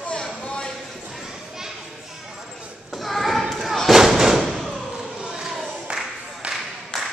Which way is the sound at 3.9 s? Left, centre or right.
Centre.